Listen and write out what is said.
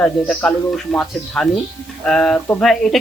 যে এটা কালীবাউস মাছের ধানি। তো ভাই এটা